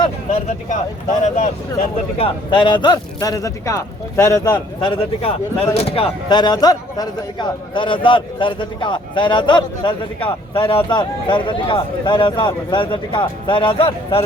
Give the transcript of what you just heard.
4000 টাকা, 4000, 4000 টাকা, 4000, 4000 টাকা, 4000, 4000 টাকা, 4000 টাকা, 4000, 4000 টাকা, 4000, 4000 টাকা, 4000, 4000 টাকা, 4000, 4000 টাকা, 4000, 4000 টাকা, 4000।